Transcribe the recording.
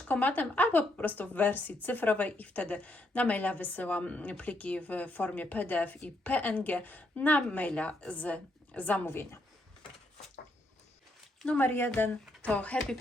Paczkomatem albo po prostu w wersji cyfrowej i wtedy na maila wysyłam pliki w formie PDF i PNG na maila z zamówienia. Numer 1 to Happy.